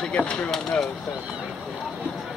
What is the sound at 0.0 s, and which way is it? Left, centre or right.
Speech, left.